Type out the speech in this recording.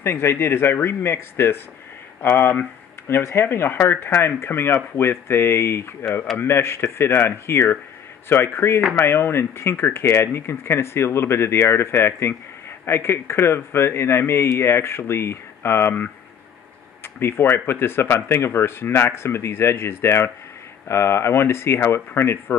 Things I did is I remixed this, and I was having a hard time coming up with a mesh to fit on here. So I created my own in Tinkercad, and you can kind of see a little bit of the artifacting. I could have, and I may actually, before I put this up on Thingiverse, knock some of these edges down. I wanted to see how it printed first.